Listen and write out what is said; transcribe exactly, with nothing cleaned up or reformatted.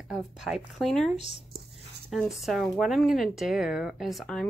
Of pipe cleaners. And so what I'm gonna do is I'm